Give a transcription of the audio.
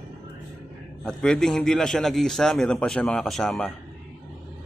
At pwedeng hindi lang siya nag-iisa, meron pa siya mga kasama.